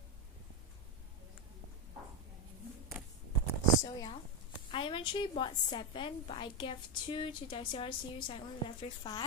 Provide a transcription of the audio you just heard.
So yeah, I eventually bought 7, but I gave 2 to WCRC, so I only left with 5.